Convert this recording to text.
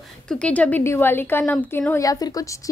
क्योंकि जब भी दिवाली का नमकीन हो या फिर कुछ।